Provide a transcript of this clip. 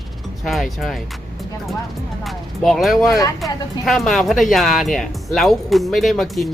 ใช่ใช่ แกบอกว่าอืมอร่อย บอกแล้วว่า ร้านแกตรงนี้ ถ้ามาพัทยาเนี่ย แล้วคุณไม่ได้มากิน